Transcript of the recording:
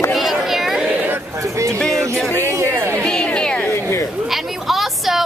Being here. To being here. Being here. And we also